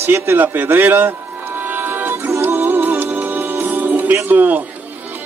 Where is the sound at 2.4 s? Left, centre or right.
Right.